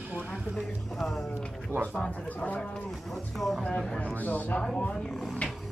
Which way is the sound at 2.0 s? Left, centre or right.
Left.